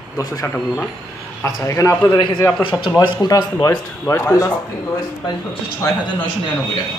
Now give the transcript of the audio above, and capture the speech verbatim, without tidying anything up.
দশ হাজার ষাট টাকা না? আচ্ছা, এখানে আপনাদের রেখেছে আপনার সবচেয়ে লয়েস্ট কোনটা আছে? লয়েস্ট লয়েস্ট কোনটা? সব থেকে লোয়েস্ট প্রাইস হচ্ছে ছয় হাজার নয়শো নিরানব্বই টাকা।